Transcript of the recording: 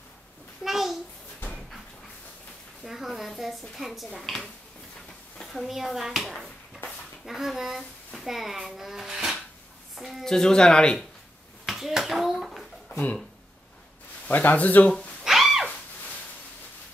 来。然后呢，这是炭治郎，托米欧巴桑。然后呢，再来呢是蜘蛛在哪里？蜘蛛。嗯，我来打蜘蛛。啊！